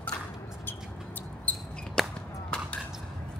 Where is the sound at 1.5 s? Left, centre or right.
Centre.